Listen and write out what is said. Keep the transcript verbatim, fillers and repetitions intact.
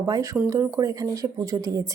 সবাই সুন্দর করে এখানে এসে পুজো দিয়েছে।